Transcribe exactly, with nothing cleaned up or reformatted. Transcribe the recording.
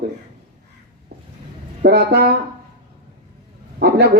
तर आता आपल्या.